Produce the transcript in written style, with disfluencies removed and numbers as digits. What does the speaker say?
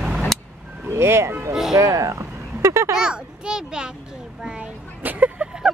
Yeah, good girl. No, stay back here, bye.